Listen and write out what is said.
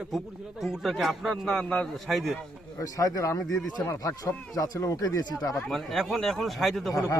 পুকুরটা কি আপনার না না সাইদের? ওই সাইদের আমি দিয়ে দিচ্ছি, আমার ভাগ সব যা ছিল ওকে দিয়েছি এটা আবার। মানে এখন এখন সাইডে দখলে।